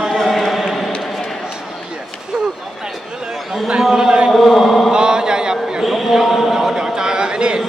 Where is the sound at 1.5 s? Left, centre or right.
Centre.